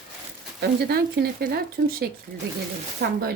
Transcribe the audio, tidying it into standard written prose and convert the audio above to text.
Önceden künefeler tüm şekilde gelirdi. Tam böyle.